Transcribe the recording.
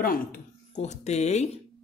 Pronto, cortei.